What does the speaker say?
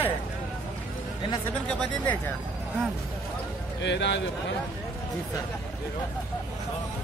هن سڀن کي ٻڌيندي ڇا؟ هيڏانهن. جي سر.